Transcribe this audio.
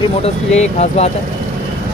Motors की यही खास बात है।